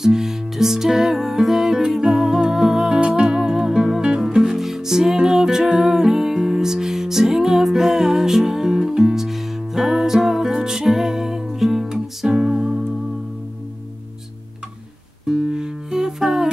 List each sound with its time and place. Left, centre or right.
0.0 s music: centre
15.2 s music: centre